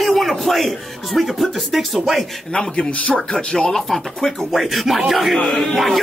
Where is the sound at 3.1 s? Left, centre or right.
Centre.